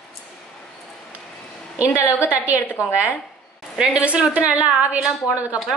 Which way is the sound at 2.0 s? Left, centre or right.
Right.